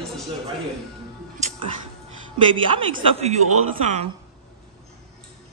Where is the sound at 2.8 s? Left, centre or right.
Centre.